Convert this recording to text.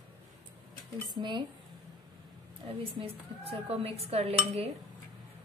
अब इसमें मिक्सचर को मिक्स कर लेंगे।